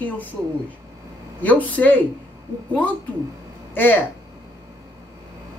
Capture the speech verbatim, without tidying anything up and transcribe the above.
Quem eu sou hoje. E eu sei o quanto é.